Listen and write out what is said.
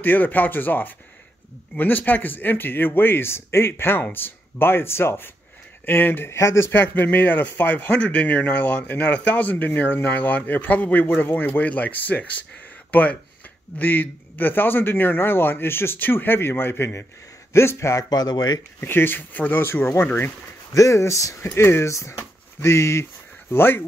The other pouches off. When this pack is empty, it weighs 8 pounds by itself. And had this pack been made out of 500 denier nylon and not 1,000 denier nylon, it probably would have only weighed like 6. But the 1,000 denier nylon is just too heavy in my opinion. This pack, by the way, in case for those who are wondering, this is the light.